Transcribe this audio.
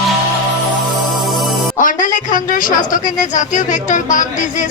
অন্ডালে খান্দ্রার স্বাস্থ্যকেন্দ্রে জাতীয় vector burn disease.